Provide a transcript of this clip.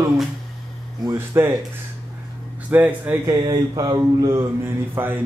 One with Stacks. Stacks, aka Piru Love, man. He fighting.